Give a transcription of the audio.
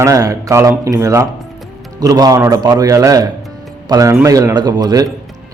காலம் இனிமே தான். குரு பகவானோட பார்வையால் பல நன்மைகள் நடக்க போகுது.